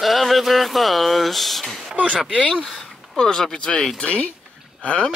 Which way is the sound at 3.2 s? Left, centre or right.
Centre.